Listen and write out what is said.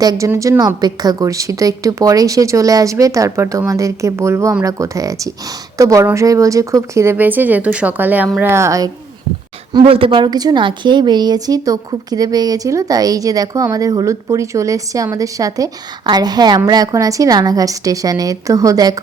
একজনের জন্য অপেক্ষা করছি, তো একটু পরেই সে চলে আসবে, তারপর তোমাদেরকে বলবো আমরা কোথায় আছি। তো বড়মশাই বলছে খুব খিদে পেয়েছে, যেহেতু সকালে আমরা বলতে পারো কিছু না খেয়েই বেরিয়েছি, তো খুব খিদে পেয়ে গেছিলো। তা এই যে দেখো আমাদের হলুদ পরি চলে এসছে আমাদের সাথে। আর হ্যাঁ, আমরা এখন আছি রানাঘাট স্টেশনে। তো দেখো।